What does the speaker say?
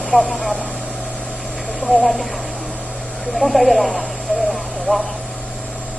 95 บาท ในช่วงแรกๆที่ขายมาคือมันต้องใช้เวลาแต่ว่า